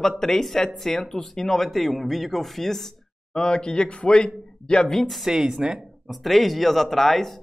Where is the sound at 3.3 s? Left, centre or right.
Centre.